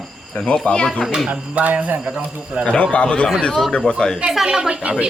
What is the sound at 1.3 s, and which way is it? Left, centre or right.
Speech, right.